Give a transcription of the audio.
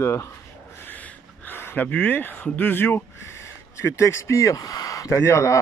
La buée. Deuxio, ce que tu expires, c'est-à-dire.